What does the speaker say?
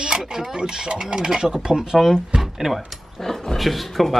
Such a good song, such like a pump song. Anyway, I've just come back.